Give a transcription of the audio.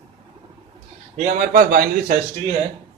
ये हमारे पास binary search tree है।